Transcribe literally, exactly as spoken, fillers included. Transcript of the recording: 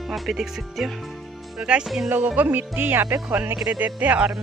वहाँ पे देख सकते हो। तो गाइस इन लोगों को मिट्टी यहाँ पे खोदने के लिए देते हैं और।